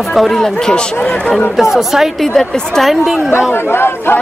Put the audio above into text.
Gauri Lankesh and the society that is standing now.